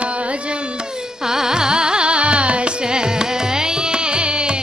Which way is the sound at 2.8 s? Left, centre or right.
Right.